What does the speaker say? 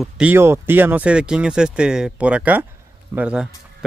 Tío o tía, no sé de quién es este por acá, ¿verdad?